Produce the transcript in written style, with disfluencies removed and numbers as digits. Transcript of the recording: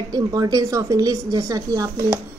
Importance of English, जैसा कि आपने।